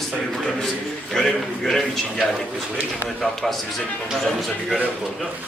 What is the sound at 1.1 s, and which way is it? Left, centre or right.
A man's voice, centre.